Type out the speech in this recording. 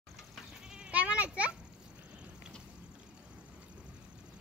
काय म्हणायचं?